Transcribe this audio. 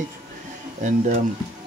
And